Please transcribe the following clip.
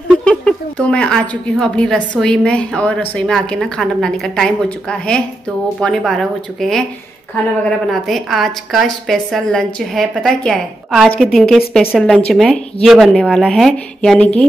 तो मैं आ चुकी हूँ अपनी रसोई में, और रसोई में आके ना खाना बनाने का टाइम हो चुका है, तो 11:45 हो चुके हैं। खाना वगैरह बनाते हैं। आज का स्पेशल लंच है, पता है क्या है? आज के दिन के स्पेशल लंच में ये बनने वाला है, यानी कि।